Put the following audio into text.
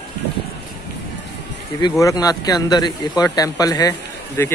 ये भी गोरखनाथ के अंदर एक और टेम्पल है, देखिए।